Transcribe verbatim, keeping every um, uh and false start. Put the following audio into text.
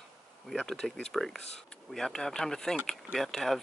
We have to take these breaks. We have to have time to think. We have to have